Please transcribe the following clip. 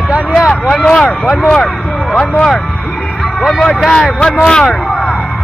Done yet. One more, one more, one more. One more time, one more.